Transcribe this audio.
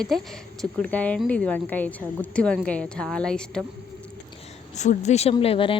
అయితే చిక్కుడుకాయ అండి, ఇది వంకాయ, గుత్తి వంకాయ చాలా ఇష్టం. ఫుడ్ విషయంలో ఎవరైనా.